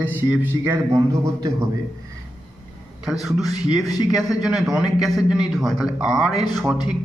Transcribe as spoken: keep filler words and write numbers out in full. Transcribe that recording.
CFC gas বন্ধ করতে হবে। তাহলে শুধু সিএফসি গ্যাসের জন্য তো, অনেক গ্যাসের জন্যই তো হয়। তাহলে আর এর সঠিক।